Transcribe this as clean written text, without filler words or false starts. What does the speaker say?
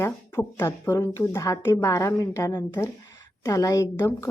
फुगतात, परंतु 10 ते 12 मिनिटानंतर त्याला एकदम.